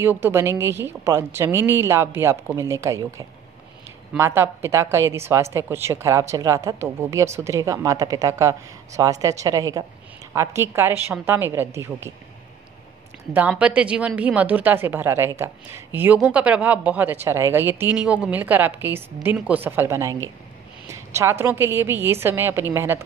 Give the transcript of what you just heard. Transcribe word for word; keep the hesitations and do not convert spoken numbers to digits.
योग तो बनेंगे ही, जमीनी लाभ भी आपको मिलने का योग है। माता पिता का यदि स्वास्थ्य कुछ खराब चल रहा था तो वो भी अब सुधरेगा। माता पिता का स्वास्थ्य अच्छा रहेगा। आपकी कार्य क्षमता में वृद्धि होगी। दाम्पत्य जीवन भी मधुरता से भरा रहेगा। योगों का प्रभाव बहुत अच्छा रहेगा। ये तीन योग मिलकर आपके इस दिन को सफल बनाएंगे। छात्रों के लिए भी ये समय अपनी मेहनत।